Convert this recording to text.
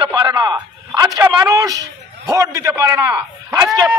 পারে না, আজকে মানুষ ভোট দিতে পারে না। আজকে।